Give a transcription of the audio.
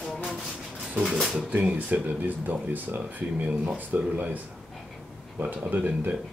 So the thing is that this dog is a female, not sterilized. But other than that,